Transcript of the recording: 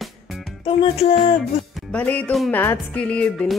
तो मतलब भले ही तुम मैथ्स के लिए दिन